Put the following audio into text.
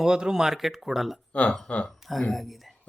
ಹೋದ್ರೂ ಮಾರ್ಕೆಟ್ ಕೊಡಲ್ಲ. ಹಾಗಾಗಿದೆ.